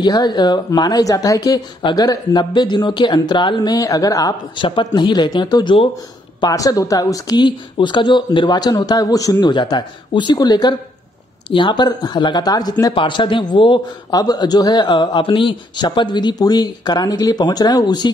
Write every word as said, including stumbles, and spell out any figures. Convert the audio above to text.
यह माना ही जाता है कि अगर नब्बे दिनों के अंतराल में अगर आप शपथ नहीं लेते हैं तो जो पार्षद होता है उसकी उसका जो निर्वाचन होता है वो शून्य हो जाता है। उसी को लेकर यहाँ पर लगातार जितने पार्षद हैं वो अब जो है अपनी शपथ विधि पूरी कराने के लिए पहुंच रहे हैं। उसी।